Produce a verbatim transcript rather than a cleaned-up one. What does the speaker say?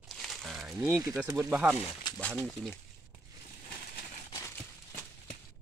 Nah, ini kita sebut bahan ya, bahan di sini.